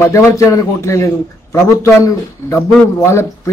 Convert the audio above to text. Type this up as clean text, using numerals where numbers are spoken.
మధ్యవర్తి చేయడానికి ఓట్లేదు. ప్రభుత్వాన్ని డబ్బులు వాళ్ళ.